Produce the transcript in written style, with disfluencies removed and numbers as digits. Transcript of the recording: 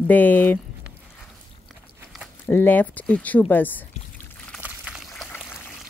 The left tubers.